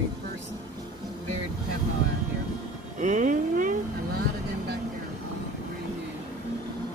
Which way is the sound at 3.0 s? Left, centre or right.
Right.